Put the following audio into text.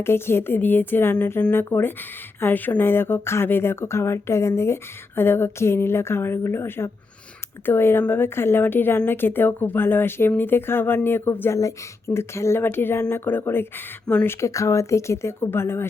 খেতে দিয়েছে রান্না টান্না করে। আর সোনাই দেখো খাবে, দেখো খাবারটা এখান থেকে, ও দেখো খেয়ে নিল খাবারগুলো সব। তো এরমভাবে খেলনাবাটির রান্না খেতেও খুব ভালোবাসি। এমনিতে খাবার নিয়ে খুব জ্বালাই, কিন্তু খেলনাবাটির রান্না করে করে মানুষকে খাওয়াতে খেতে খুব ভালোবাসি।